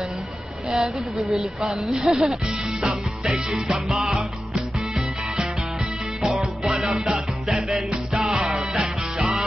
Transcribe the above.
And yeah, I think it'll be really fun. Some say she's from Mars, or one of the seven stars that shine.